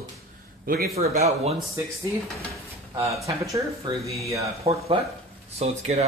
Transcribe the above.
We're looking for about 160 temperature for the pork butt. So let's get